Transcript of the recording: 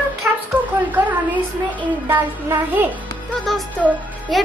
Caps को खोलकर हमें इसमें इंक डालना है। तो दोस्तों, ये